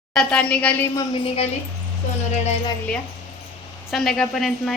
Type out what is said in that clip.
आता निघाली, मम्मी निघाली, सोनू रडायला लागली हा. संध्याकाळपर्यंत नाही.